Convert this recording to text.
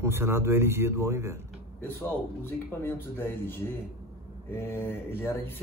Ar-condicionado LG Dual Inverter. Pessoal, os equipamentos da LG, ele era diferente.